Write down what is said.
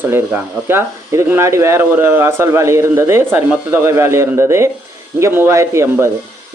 சொல்லியிருக்காங்க. ஓகே, இதுக்கு முன்னாடி வேறு ஒரு அசல் வேல்யூ இருந்தது, சாரி மொத்த தொகை வேல்யூ இருந்தது. இங்கே 3080.